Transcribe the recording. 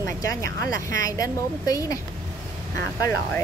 Mà chó nhỏ là 2 đến 4 kg nè. Có loại.